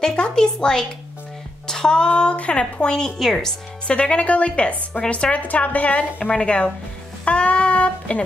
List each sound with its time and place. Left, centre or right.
0.0 s speech: centre